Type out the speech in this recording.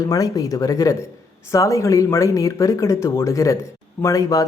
மழை பெய்து வருகிறது. சாலைகளில் மழைநீர் பெருக்கெடுத்து ஓடுகிறது. மழை.